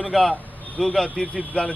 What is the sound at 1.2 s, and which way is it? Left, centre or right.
Speech, left.